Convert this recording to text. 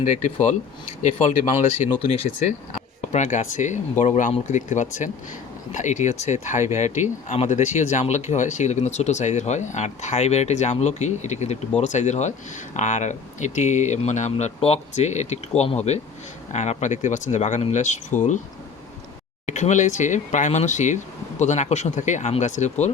একটি ফল। এই ফলটি বাংলাদেশে নতুন এসেছে। আপনারা গাছে বড় বড় আমলকি দেখতে পাচ্ছেন। এটি হচ্ছে থাই ভ্যারাইটি। আমাদের দেশীয় যে আমলকি হয় সেগুলো কিন্তু ছোটো সাইজের হয়, আর থাই ভ্যারাইটি যে আমলকি এটি কিন্তু একটু বড় সাইজের হয়। আর এটি মানে আমরা টক যে এটি একটু কম হবে। আর আপনারা দেখতে পাচ্ছেন যে বাগান বিলাস ফুল। বৃক্ষমেলায় এসে প্রায় মানুষের প্রধান আকর্ষণ থাকে আম গাছের উপর।